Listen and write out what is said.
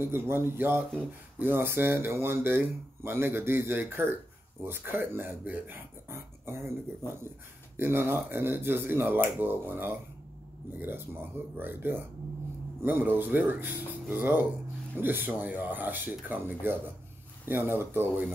Niggas run the yard, you know what I'm saying? Then one day, my nigga DJ Kurt was cutting that bit. All right, nigga, run, you know, and it just, you know, light bulb went off. Nigga, that's my hook right there. Remember those lyrics? It's old. I'm just showing y'all how shit come together. You don't never throw away no.